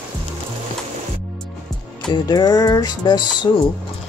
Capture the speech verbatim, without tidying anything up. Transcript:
Okay, there's the soup.